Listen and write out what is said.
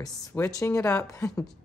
We're switching it up.